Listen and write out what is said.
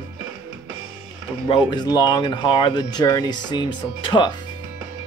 The road is long and hard, the journey seems so tough.